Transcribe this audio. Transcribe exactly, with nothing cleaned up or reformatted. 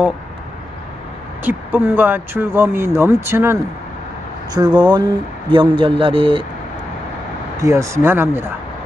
기쁨과 즐거움이 넘치는 즐거운 명절날이 되었으면 합니다.